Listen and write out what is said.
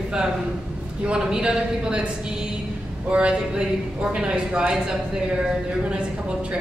If you want to meet other people that ski, or I think they organize rides up there. They organize a couple of trips.